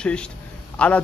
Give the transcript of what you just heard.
Schicht aller.